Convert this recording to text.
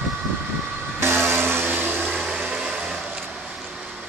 (no speech)